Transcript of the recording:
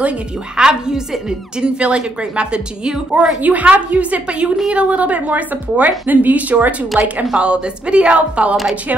If you have used it and it didn't feel like a great method to you, or you have used it but you need a little bit more support, then be sure to like and follow this video, follow my channel.